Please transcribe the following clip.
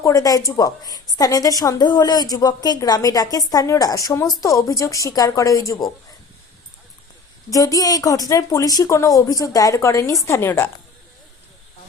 করে দেয় যুবক। স্থানীয়দের সন্দেহ হলে ওই যুবককে গ্রামে ডাকে স্থানীয়রা। সমস্ত অভিযোগ স্বীকার করে ওই যুবক। যদিও এই ঘটনায় পুলিশই কোনো অভিযোগ দায়ের করেনি স্থানীয়রা।